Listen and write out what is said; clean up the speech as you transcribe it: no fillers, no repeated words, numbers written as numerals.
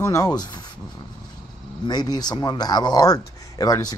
Who knows? Maybe someone would have a heart if I just.